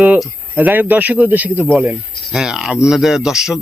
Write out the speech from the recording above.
তো যাই হোক, দর্শকের উদ্দেশ্যে কিছু বলেন। হ্যাঁ, আপনাদের দর্শক।